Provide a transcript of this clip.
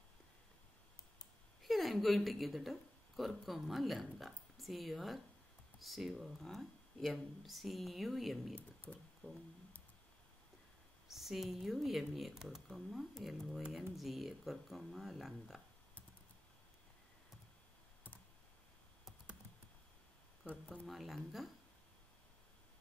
Here I am going to give that a Curcuma longa. C U R C O R M C U M A, Curcuma, C U M A, Curcuma, L O N G A, Curcuma longa. Curcuma longa.